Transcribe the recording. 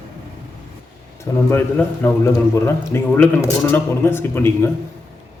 So நண்பா, இதில் நான் உருளைக்கிழங்கு போடுறேன். நீங்கள் உருளைக்கிழங்கு போடணுன்னா போடுங்க, ஸ்கிப் பண்ணிக்கோங்க.